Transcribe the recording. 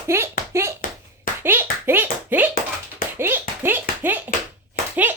ฮิฮิ ฮิฮิฮิ ฮิฮิฮิ ฮิ